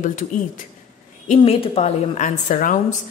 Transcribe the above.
To eat. In Mettupalayam and surrounds,